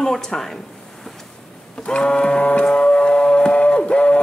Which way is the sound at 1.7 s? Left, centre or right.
Centre.